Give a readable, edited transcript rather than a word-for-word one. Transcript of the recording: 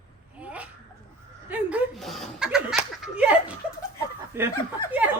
എന്ത്?